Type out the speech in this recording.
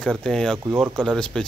करते हैं या कोई और कलर इस पर।